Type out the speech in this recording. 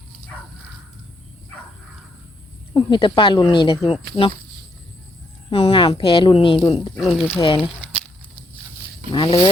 มีแต่ปลารุ่นนี้เลยสิเนาะ งามๆแพ้รุ่นนี้รุ่นที่แพ้นี่ มาเลย